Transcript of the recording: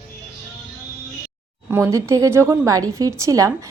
মন্দির থেকে যখন বাড়ি ফিরছিলাম,